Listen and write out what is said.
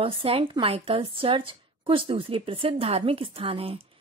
और Saint Michael's church कुछ दूसरे प्रसिद्ध धार्मिक स्थान हैं।